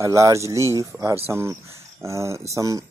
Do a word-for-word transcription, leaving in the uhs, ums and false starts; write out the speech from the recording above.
A large leaf or some, uh, some.